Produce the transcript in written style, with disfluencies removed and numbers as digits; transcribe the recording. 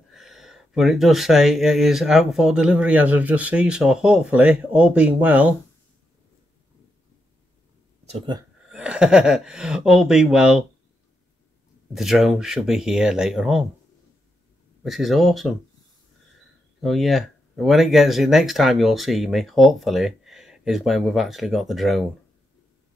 But it does say it is out for delivery, as I've just seen. So hopefully, all being well, Tucker, all being well, the drone should be here later on, which is awesome. So yeah, when it gets here, next time you'll see me, hopefully, is when we've actually got the drone.